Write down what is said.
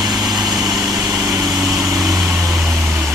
(no speech)